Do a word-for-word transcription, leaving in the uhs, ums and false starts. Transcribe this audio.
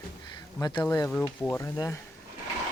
Металевий упор йде.